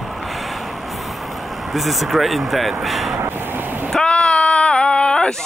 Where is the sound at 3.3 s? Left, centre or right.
Right.